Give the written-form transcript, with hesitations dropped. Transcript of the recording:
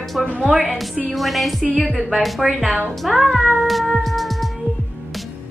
For more and see you when I see you. Goodbye for now. Bye!